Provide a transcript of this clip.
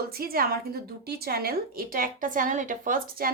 বলছি যে আমার কিন্তু দুটি চ্যানেল, এটা একটা চ্যানেল, এটা ফার্স্ট চ্যানেল।